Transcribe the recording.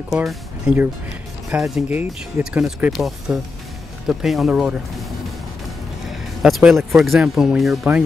Car and your pads engage, it's gonna scrape off the paint on the rotor. That's why, like for example, when you're buying